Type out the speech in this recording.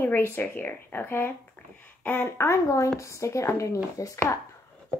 Eraser here, okay? And I'm going to stick it underneath this cup.